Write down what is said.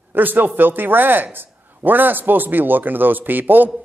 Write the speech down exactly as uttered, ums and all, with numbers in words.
They're still filthy rags. We're not supposed to be looking to those people.